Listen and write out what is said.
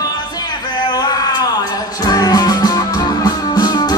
Everyone a dream.